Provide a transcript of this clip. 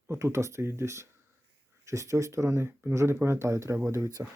Отут стоїть десь. Чи з цієї сторони. Вже не пам'ятаю, треба дивитися.